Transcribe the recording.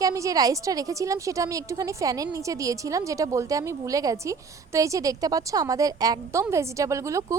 আমি যে রাইসটা রেখেছিলাম সেটা আমি একটুখানি ফ্যানের নিচে দিয়েছিলাম, যেটা বলতে আমি ভুলে গেছি। তো এই যে দেখতে পাচ্ছ আমাদের একদম ভেজিটেবলগুলো কুক।